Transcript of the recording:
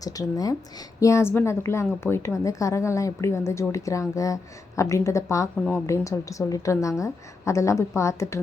இருந்தேன். என் ஹஸ்பண்ட் அதுக்குள்ளே அங்கே போயிட்டு வந்து கரகம்லாம் எப்படி வந்து ஜோடிக்கிறாங்க அப்படின்றத பார்க்கணும் அப்படின்னு சொல்லிட்டு இருந்தாங்க. அதெல்லாம் போய் பார்த்துட்டு.